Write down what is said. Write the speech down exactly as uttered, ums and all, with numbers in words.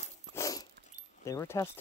They were tested.